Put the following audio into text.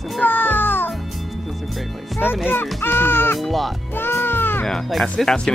It's a great place. This is a great place. 7 acres, you can do a lot. Yeah, like ask.